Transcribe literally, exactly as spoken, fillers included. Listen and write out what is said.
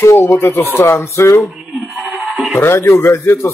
Вот эту станцию. Радиогазета.